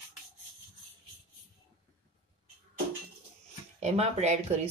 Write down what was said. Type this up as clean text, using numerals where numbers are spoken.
એમાં આપણે એડ કરીશું.